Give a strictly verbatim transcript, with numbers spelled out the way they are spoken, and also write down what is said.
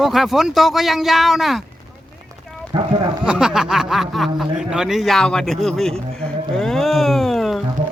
โอ้ครับฝนตกก็ยังยาวนะ ครับสำหรับ ตอนนี้ยาวกว่าเดิมอีกเออ ครับ.